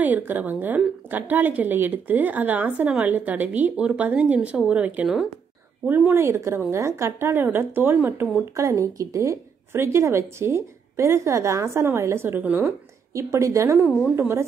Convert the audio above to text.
இருக்கிறவங்க கற்றாழை ஜெல்லை எடுத்து அதை ஆசன வாயில தடவி ஒரு 15 நிமிஷம் ஊற வைக்கணும். உள்மூலம் இருக்கிறவங்க கற்றாழையோட தோல் மற்றும் முட்களை நீக்கிட்டு ஃப்ரிட்ஜில் வச்சு பிறகு அதை ஆசன வாயில சொருகணும். இப்படி தினமும் 3 முறை.